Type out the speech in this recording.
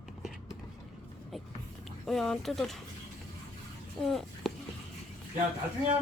왜 안 뜯어져? 야, 나중에.